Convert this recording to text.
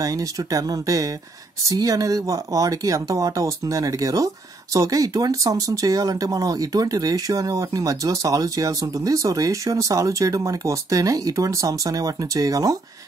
9:10 ఉంటే సి అనేది వాడికి ఎంత వాటా వస్తుంది అని అడిగారు. సో ఓకే, ఇటువంటి సమ్స్ చేయాలంటే మనం ఇటువంటి రేషియో అనే వాటిని మధ్యలో సాల్వ్ చేయాల్సి ఉంటుంది. సో రేషియోని సాల్వ్ చేయడం మనకి వస్తేనే ఇటువంటి సమ్స్ అనే వాటిని చేయగలం.